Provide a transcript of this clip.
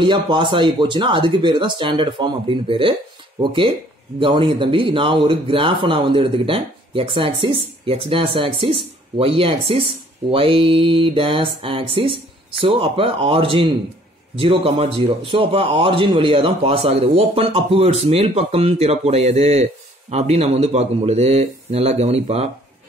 வழியா பாஸ் ஆகி போச்சுன்னா அதுக்கு பேரு தான் ஸ்டாண்டர்ட் ஃபார்ம் அப்படின்னு பேரு. ஓகே, கவனிங்க தம்பி, நான் ஒரு கிராஃப் நான் வந்து எடுத்துக்கிட்டேன். X axis, X dash axis, Y axis, Y dash axis. So அப்போ origin 0, 0. So அப்போ ஆர்ஜின் வழியாக தான் பாஸ் ஆகுது. ஓப்பன் அப்வர்ட்ஸ், மேல் பக்கம் திறப்புடையது அப்படின்னு நம்ம வந்து பார்க்கும் பொழுது நல்லா கவனிப்பா.